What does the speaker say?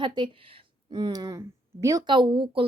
Білка укол.